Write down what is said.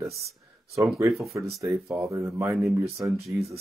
So I'm grateful for this day, Father, in the mighty name of your Son, Jesus.